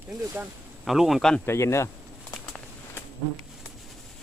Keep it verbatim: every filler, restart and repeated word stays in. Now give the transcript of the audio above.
ยังดูกัน เอาลูกมันก่อนใจเย็นเด้อ